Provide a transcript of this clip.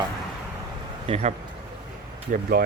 นี่ครับ เรียบร้อย